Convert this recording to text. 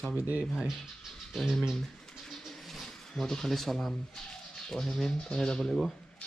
চাবি দেই ভাই, তইহে মেইন, মইতো খালি চলাম, তইহে মেইন, তইহে যাব লাগিব।